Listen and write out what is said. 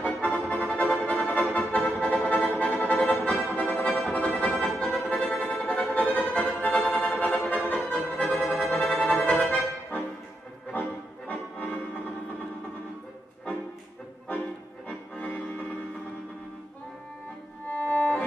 (no speech)